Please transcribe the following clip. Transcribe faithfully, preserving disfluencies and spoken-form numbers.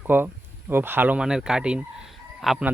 ও ভালো মানের কাটিং আপনার।